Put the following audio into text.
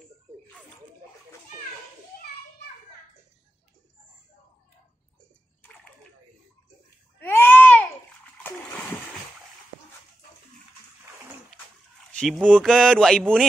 1,000 ke 2,000 ni?